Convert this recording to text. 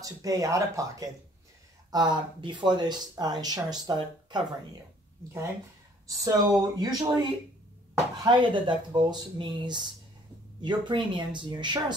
To pay out of pocket before this insurance start covering you, okay? So usually higher deductibles means your premiums, your insurance.